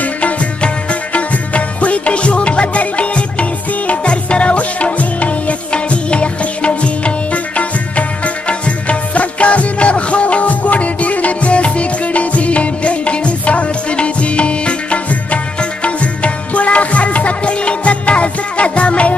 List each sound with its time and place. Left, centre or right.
0.0 s music: left